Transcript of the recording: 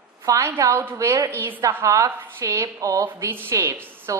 Find out where is the half shape of these shapes. So